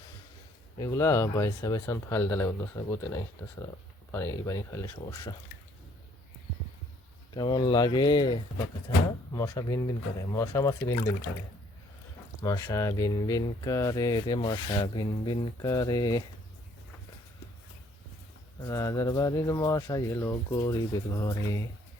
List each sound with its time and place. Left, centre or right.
0.8 s speech: centre
7.3 s speech: centre
12.4 s speech: centre
18.6 s speech: centre